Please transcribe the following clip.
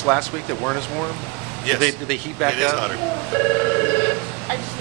Last week that weren't as warm? Yes. Did they heat back up? It is hotter. I just.